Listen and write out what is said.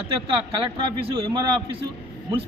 ప్రతి ఒక్క collector office, MRO office, municipal.